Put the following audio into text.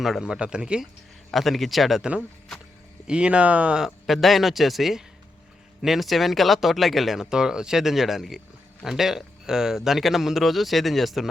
ఉన్నాడు అనమాట. అతనికి ఇచ్చాడు అతను. ఈయన పెద్ద ఆయన వచ్చేసి నేను 7 కల్లా తోటలోకి వెళ్ళాను సేద్యం చేయడానికి. అంటే దానికన్నా ముందు రోజు సేద్యం చేస్తున్నా.